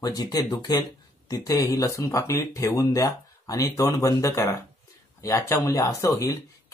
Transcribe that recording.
व जिथे दुखेल तिथे ही लसूण पाकळी ठेवून द्या आणि तोंड बंद करा. याच्यामुळे असं होईल.